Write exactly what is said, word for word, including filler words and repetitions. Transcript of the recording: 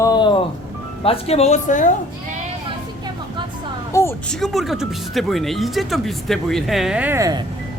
어, 맛있게 먹었어요? 네, 맛있게 먹었어. 어, 지금 보니까 좀 비슷해 보이네. 이제 좀 비슷해 보이네.